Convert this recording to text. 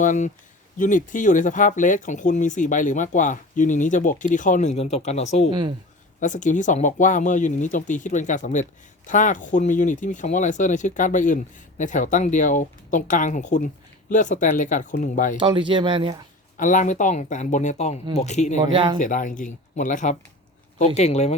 วน unit ที่อยู่ในสภาพ rest ของคุณมี 4 ใบหรือมากกว่า unit นี้จะบวก critical 1จนจบการต่อสู้ อืม และ skill ที่ 2 บอกว่าเมื่อ unit นี้โจมตี hit Vanguard สำเร็จ ถ้าคุณมี unit ที่มีคำว่า Raizer ในชื่อการ์ดใบอื่น ในแถวตั้งเดียวตรงกลางของคุณเลือก stand rear guard คุณหนึ่งใบ ต้อง regen ไหมอันเนี้ย อันล่างไม่ต้องแต่อันบนเนี่ยต้อง อืม บวกคริเนี่ย หมดยัง เสียดายจริงๆ หมดแล้วครับตัวเก่งเลย